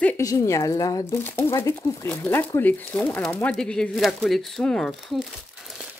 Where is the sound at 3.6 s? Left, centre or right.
Centre.